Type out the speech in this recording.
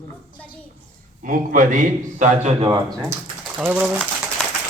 મૂક બધિર સાચો જવાબ છે. બરાબર.